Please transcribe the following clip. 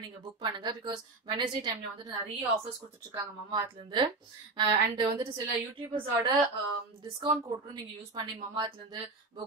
நீங்க புக் பண்ணுங்க. Because Wednesday டைம்ல வந்துட்டு நிறைய ஆஃபர்ஸ் கொடுத்துட்டு இருக்காங்க மமாஅர்த்ல இருந்து. அண்ட் வந்துட்டு சில யூடியூபர்ஸோட டிஸ்கவுண்ட் கோட் நீங்க யூஸ் பண்ணி மமாஅர்த்ல இருந்து புக்.